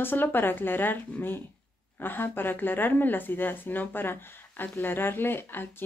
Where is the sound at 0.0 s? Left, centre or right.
Left.